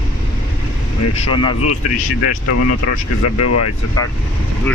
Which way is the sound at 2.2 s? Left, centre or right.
Left.